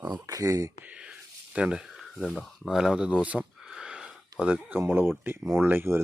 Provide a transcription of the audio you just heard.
Okay, ഇതുണ്ട്, ഇതുണ്ടോ, നാലാമത്തെ ദിവസം പതുക്കെ മുള പൊട്ടി മുകളിലേക്ക് വരുന്നു.